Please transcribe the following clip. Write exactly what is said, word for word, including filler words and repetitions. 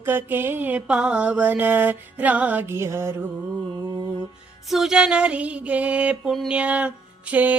ಲೋಕಕ್ಕೆ ಪಾವನರಾಗಿಹರು. ಸುಜನರಿಗೆ ಪುಣ್ಯ. ಕ್ಷೇ.